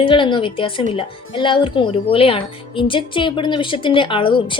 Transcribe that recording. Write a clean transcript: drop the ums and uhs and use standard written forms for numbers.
എന്നോ വ്യത്യാസമില്ല, എല്ലാവർക്കും ഒരുപോലെയാണ്. ഇഞ്ചക്ട് ചെയ്യപ്പെടുന്ന വിഷത്തിന്റെ അളവും.